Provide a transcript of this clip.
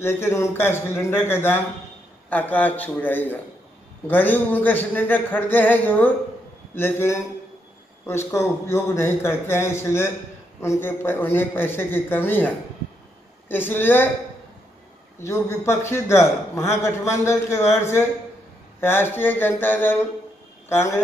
लेकिन उनका सिलेंडर का दाम आकाश छू रही है। गरीब उनका सिलेंडर खरीदे हैं जरूर, लेकिन उसको उपयोग नहीं करते हैं, इसलिए उन्हें पैसे की कमी है। इसलिए जो विपक्षी दल महागठबंधन के ओर से राष्ट्रीय जनता दल, कांग्रेस।